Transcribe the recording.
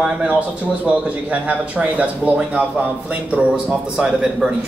Environment also too as well, because you can have a train that's blowing off flamethrowers off the side of it and burning.